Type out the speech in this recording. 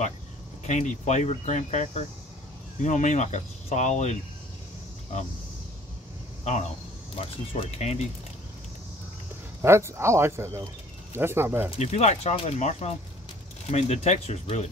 Like a candy flavored graham cracker. You know what I mean? Like a solid, I don't know, like some sort of candy. I like that though. That's not bad. If you like chocolate and marshmallow, I mean, the texture is really